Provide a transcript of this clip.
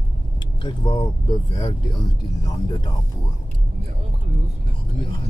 Kyk waar bewerk die ouens die lande daarbo. Nee, ongelooflik. Goeie.